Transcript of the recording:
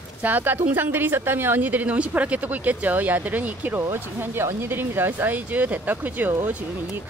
자, 아까 동상들이 있었다면 언니들이 너무 시퍼렇게 뜨고 있겠죠. 야들은 2kg. 지금 현재 언니들입니다. 사이즈 됐다 크죠. 지금 이